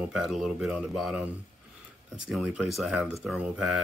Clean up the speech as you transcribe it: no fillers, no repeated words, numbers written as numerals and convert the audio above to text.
Pad a little bit on the bottom. That's the only place I have the thermal pad.